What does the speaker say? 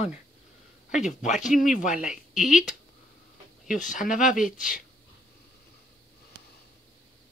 Are you watching me while I eat? You son of a bitch.